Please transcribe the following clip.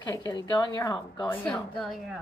Okay, kitty, go in your home. Go in your home. Go in your home.